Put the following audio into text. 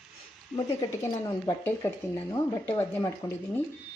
ಮುದ್ದೆ ಕಟ್ಟಿಗೆ ನಾನು ಒಂದು ಬಟ್ಟೆಲಿ ಕಟ್ತೀನಿ. ನಾನು ಬಟ್ಟೆ ಒದ್ದೆ ಮಾಡ್ಕೊಂಡಿದ್ದೀನಿ.